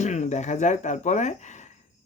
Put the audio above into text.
দেখা যায়। তারপরে।